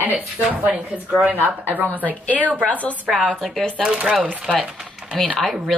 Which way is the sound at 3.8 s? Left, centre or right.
Centre.